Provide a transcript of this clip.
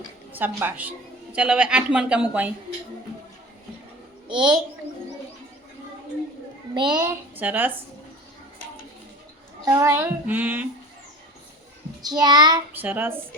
શાબાશ. ચાલો, હવે આઠ મણકા મૂકો અહીં. એક, બે. સરસ. ત્રણ. ચાર. સરસ.